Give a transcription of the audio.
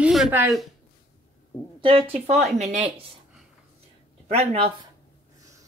For about 30-40 minutes to brown off.